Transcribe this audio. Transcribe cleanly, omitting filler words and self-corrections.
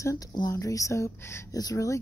Laundry soap is really